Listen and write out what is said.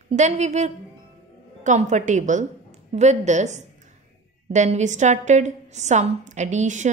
Then we were comfortable with this. Then we started some addition.